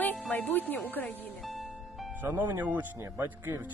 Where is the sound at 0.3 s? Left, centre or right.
Left.